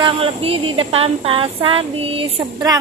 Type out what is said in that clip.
Kurang lebih di depan pasar di seberang.